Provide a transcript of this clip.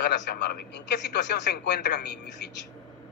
Gracias, Marvin. ¿En qué situación se encuentra mi ficha?